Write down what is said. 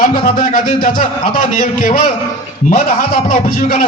काम करत नाही, काहीतरी त्याचं आता केवळ मध हाच आपला उपजीविका.